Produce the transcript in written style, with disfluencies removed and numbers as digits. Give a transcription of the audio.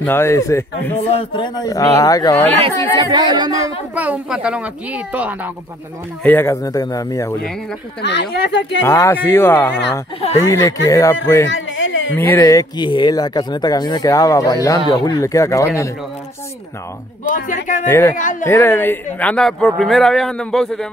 No, dice. No lo estrena, dice. Ah, cabal. Mire, si se ha fijado, yo no he ocupado un pantalón aquí, todos andaban con pantalones. Ella calzoneta que no era mía, Julio. Bien, es la que usted me dio. Ah, sí, va. Ajá. Y le queda, pues. Mire, XL, la calzoneta que a mí me quedaba bailando y a Julio le queda cabal, mire. No. Mire, mire, anda por primera vez anda en boxer.